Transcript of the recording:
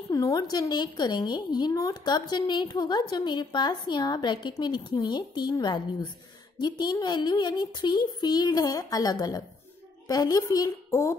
Node generate करेंगे। ये node कब जनरेट होगा? जब मेरे पास यहाँ ब्रैकेट में लिखी हुई है तीन वैल्यूज। ये तीन वैल्यू यानी थ्री फील्ड है अलग अलग। पहली फील्ड ओ।